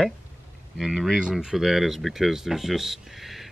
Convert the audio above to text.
And the reason for that is because there's just